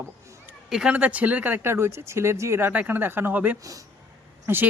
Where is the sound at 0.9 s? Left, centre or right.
Right.